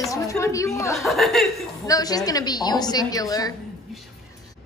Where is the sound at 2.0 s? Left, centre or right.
Centre.